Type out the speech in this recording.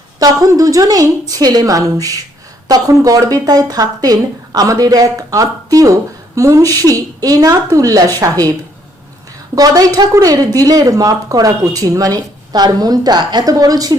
তখন দুজনেই ছেলে মানুষ। তখন গড়বেতায় থাকতেন আমাদের এক আত্মীয় মুন্সি এনায়েতুল্লাহ সাহেব। গদাই ঠাকুরের দিলের মাপ করা কঠিন, মানে তার মনটা এত বড় ছিল।